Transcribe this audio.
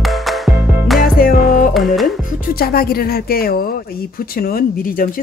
안녕하세요. 오늘은 부추 짜박이를 할게요. 이 부추는 미리 좀.